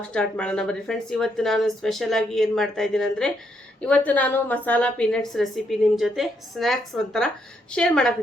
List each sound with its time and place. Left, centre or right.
0.1 s a woman's voice: centre